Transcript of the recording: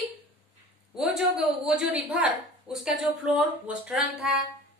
वो जो रिवर, उसका जो फ्लोर वो स्ट्रांग था।